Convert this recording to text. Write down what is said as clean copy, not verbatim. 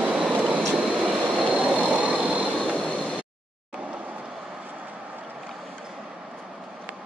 (no speech)